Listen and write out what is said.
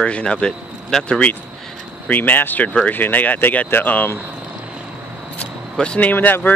Version of it, not the remastered version. They got the what's the name of that version?